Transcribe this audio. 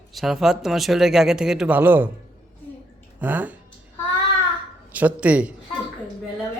সারাফাত, তোমার শরীরটা কি আগে থেকে একটু ভালো? হ্যাঁ, সত্যি? বেলা।